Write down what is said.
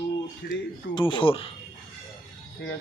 23 24। ঠিক আছে।